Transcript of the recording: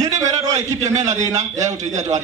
Niĩ ndĩmwĩra andũ a Laikipia mena thĩna ya gũteithia andũ a.